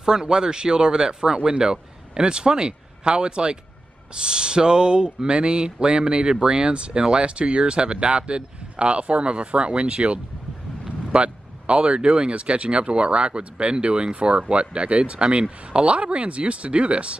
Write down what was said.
Front weather shield over that front window. And it's funny how it's like so many laminated brands in the last 2 years have adopted a form of a front windshield, but all they're doing is catching up to what Rockwood's been doing for, what, decades? I mean, a lot of brands used to do this.